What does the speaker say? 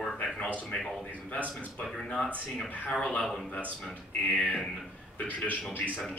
That can also make all of these investments, but you're not seeing a parallel investment in the traditional G7,